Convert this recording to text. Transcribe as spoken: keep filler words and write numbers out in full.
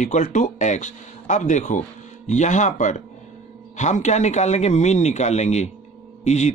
Equal to x. अब देखो यहाँ पर हम क्या निकालेंगे, मीन निकालेंगे इजी।